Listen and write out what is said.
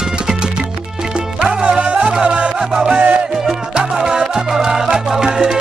Bakwawe, bakwawe, bakwawe, bakwawe, bakwawe, bakwawe.